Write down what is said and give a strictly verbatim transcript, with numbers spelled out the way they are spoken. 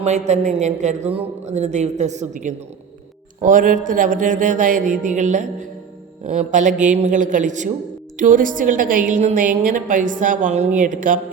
തന്നെ ഞാൻ കരുതുന്നു. അതിന് ദൈവത്തെ സ്തുതിക്കുന്നു. ഓരോരുത്തർ അവരവരുടേതായ രീതികളിൽ പല ഗെയിമുകൾ കളിച്ചു. ടൂറിസ്റ്റുകളുടെ കയ്യിൽ നിന്ന് എങ്ങനെ പൈസ വാങ്ങിയെടുക്കാം.